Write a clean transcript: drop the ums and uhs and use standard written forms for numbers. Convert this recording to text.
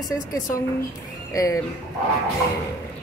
Es que son